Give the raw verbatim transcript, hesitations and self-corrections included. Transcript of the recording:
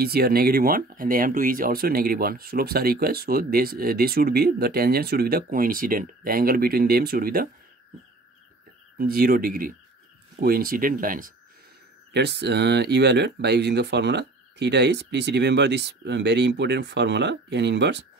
Is here negative one and the M two is also negative one. Slopes are equal, so this uh, they should be, the tangent should be the coincident. The angle between them should be the zero degree, coincident lines. Let's uh, evaluate by using the formula. Theta is, please remember this uh, very important formula, tan inverse.